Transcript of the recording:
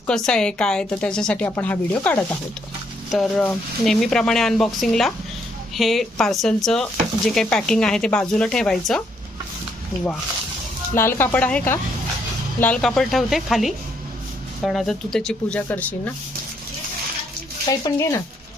कसं आहे काय, तर त्याच्यासाठी आपण हा व्हिडिओ काढत आहोत. तर नेहमीप्रमाणे अनबॉक्सिंगला हे पार्सलचं जे काही पॅकिंग आहे ते बाजूला ठेवायचं. वा, लाल कापड आहे का? लाल कापड ठेवते खाली, कारण आता तू त्याची पूजा करशील ना. काही पण घे ना.